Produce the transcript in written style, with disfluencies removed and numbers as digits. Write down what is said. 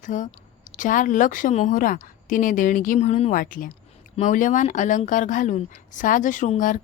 4 लक्ष मोहरा तिने देणगी म्हणून वाटल्या. मौल्यवान अलंकार घालून साजशृंगार.